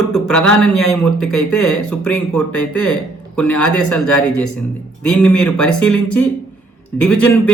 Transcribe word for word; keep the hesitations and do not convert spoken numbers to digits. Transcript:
ప్రధాన న్యాయమూర్తికైతే సుప్రీంకోర్టు అయితే కొన్ని ఆదేశాలు జారీ చేసింది. దీన్ని మీరు పరిశీలించి డివిజన్.